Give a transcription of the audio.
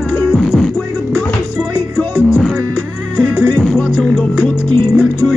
Mimo ciepłego domu w swoich oczach. Typy płaczą do wódki, jak czują.